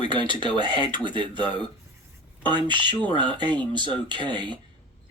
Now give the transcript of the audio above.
We're going to go ahead with it, though. I'm sure our aim's okay.